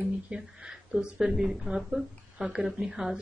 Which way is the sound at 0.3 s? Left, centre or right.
Centre.